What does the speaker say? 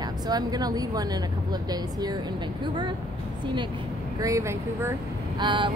So I'm gonna lead one in a couple of days here in Vancouver, scenic gray Vancouver.